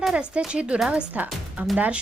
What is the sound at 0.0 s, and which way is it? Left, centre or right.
Speech, centre.